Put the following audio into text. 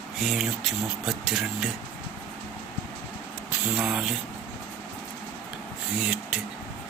732 4 8.